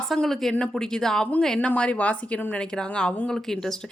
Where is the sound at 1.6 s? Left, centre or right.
Left.